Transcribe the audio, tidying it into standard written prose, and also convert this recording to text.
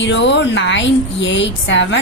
0987.